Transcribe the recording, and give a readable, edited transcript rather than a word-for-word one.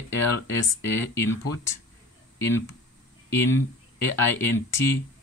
ALSA input in AINT.